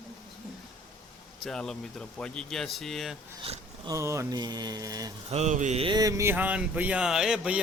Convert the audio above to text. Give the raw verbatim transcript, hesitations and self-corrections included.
ચાલો મિત્રો, પહોંચી ગયા છીએ અને હવે એ મિહાન ભૈયા, એ ભૈયા.